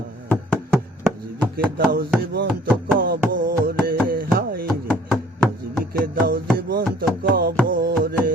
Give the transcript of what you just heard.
মুজিবকে দাও জীবন্ত কবরে, হায় রে, মুজিবকে দাও জীবন্ত কবরে।